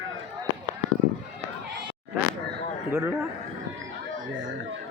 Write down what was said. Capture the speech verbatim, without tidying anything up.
గొర్రెలు.